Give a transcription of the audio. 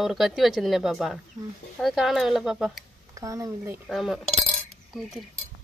ஒரு கத்தி வச்சிருந்தேனே பாப்பா, அது காணவில்லை பாப்பா. காணவில்லை. ஆமாம். நிறுத்திடு.